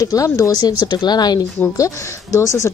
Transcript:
சுட்டுக்கலாம், தோசையும் சுட்டுக்கலாம். நான் இன்னைக்கு உங்களுக்கு தோசை சுட்டு.